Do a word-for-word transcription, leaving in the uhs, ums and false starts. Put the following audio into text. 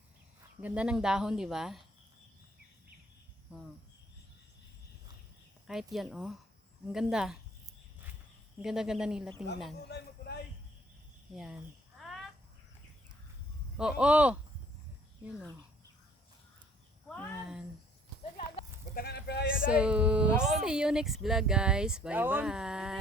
Ganda ng dahon, di ba? Oh. Kahit yan, oh. Ang ganda. Ang ganda-ganda nila tingnan. Yan. Oo. Yan, oh. Yan. So, see you next vlog, guys. Bye-bye.